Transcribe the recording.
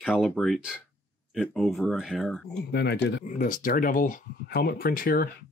calibrate it over a hair. Then I did this Daredevil helmet print here.